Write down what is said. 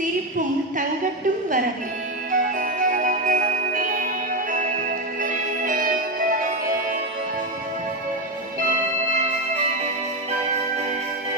சிரிப்பும் தங்கட்டும் வரவே.